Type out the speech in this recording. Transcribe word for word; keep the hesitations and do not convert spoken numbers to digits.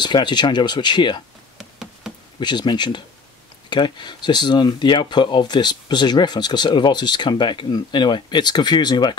Polarity changeover switch here, which is mentioned. Okay, so this is on the output of this precision reference, because the voltage to come back, and anyway, it's confusing about.